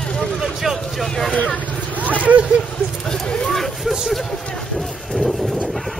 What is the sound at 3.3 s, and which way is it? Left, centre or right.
Hubbub, centre.